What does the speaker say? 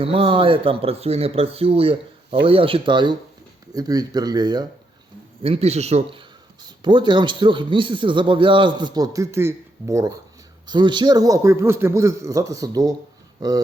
Немає, там працює, не працює. Але я читаю відповідь Перлея. Він пише, що протягом 4 місяців зобов'язаний сплатити борг. В свою чергу, Акуї Плюс не буде звертатися до.